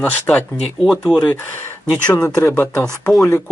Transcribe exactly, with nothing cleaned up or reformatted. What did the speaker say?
На штатні отвори, нічого не треба там в полі.